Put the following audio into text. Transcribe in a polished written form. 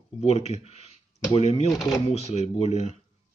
Уборки более мелкого мусора и более.